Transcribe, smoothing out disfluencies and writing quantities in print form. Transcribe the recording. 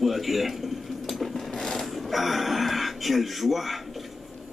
Work here. Ah, quelle joie!